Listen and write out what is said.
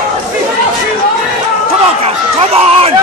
Come on, guys, come on!